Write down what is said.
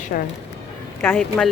Siya. Kahit mali.